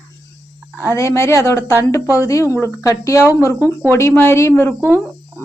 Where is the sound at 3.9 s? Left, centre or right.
Left.